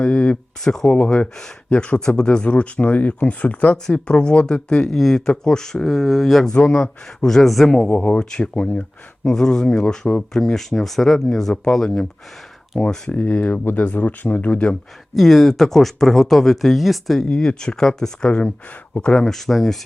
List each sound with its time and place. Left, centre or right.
0.0 s a sound: left
0.6 s speech: centre
0.9 s speech: left; by 6.5 s centre
6.5 s speech: left
8.5 s speech: left
9.2 s speech: centre
10.4 s speech: centre
13.1 s speech: left
15.1 s speech: centre
17.2 s speech: centre
19.1 s speech: centre